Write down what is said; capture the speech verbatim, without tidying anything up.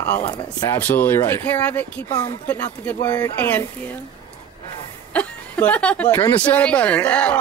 All of us. Absolutely right. Take care of it. Keep on putting out the good word. And Thank you. Look, look. Couldn't have said it better.